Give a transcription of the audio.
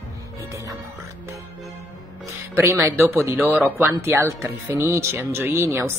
e della morte. Prima e dopo di loro quanti altri Fenici, Angioini,